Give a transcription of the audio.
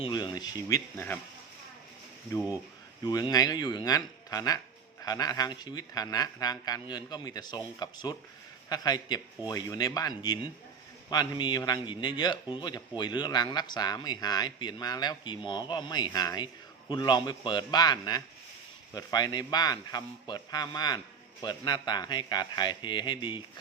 เรืองในชีวิตนะครับ อยู่ยังไงก็อยู่อย่างนั้น ฐานะทางชีวิตฐานะทางการเงินก็มีแต่ทรงกับสุด ถ้าใครเจ็บป่วยอยู่ในบ้านหยิน บ้านที่มีพลังหยินเยอะๆคุณก็จะป่วยเรื้อรังรักษาไม่หาย เปลี่ยนมาแล้วกี่หมอก็ไม่หาย คุณลองไปเปิดบ้านนะ เปิดไฟในบ้านทำเปิดผ้าม่าน เปิดหน้าต่างให้อากาศถ่ายเทให้ดี